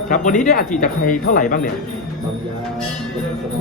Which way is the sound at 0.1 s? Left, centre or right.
Left.